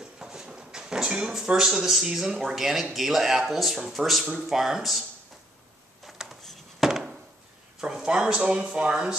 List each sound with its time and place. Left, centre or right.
0.2 s speech: centre
6.0 s a sound: centre
6.9 s chop: centre
7.8 s speech: centre